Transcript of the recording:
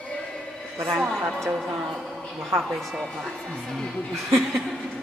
បារាំងថតចូលមកហោះពេលសោកមក។